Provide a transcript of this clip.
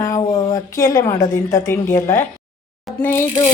ನಾವು ಅಕ್ಕಿಯಲ್ಲೇ ಮಾಡೋದು ಇಂಥ ತಿಂಡಿಯೆಲ್ಲ. 15.